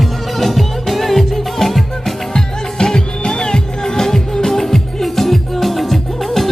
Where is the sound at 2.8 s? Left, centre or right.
Left.